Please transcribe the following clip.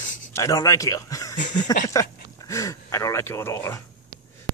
I don't like you. I don't like you at all.